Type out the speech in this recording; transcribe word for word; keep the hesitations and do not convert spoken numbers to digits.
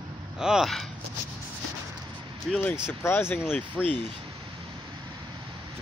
Ah, feeling surprisingly free.